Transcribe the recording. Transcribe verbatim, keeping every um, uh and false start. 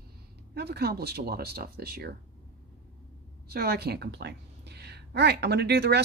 I've accomplished a lot of stuff this year, so I can't complain. All right, I'm gonna do the rest.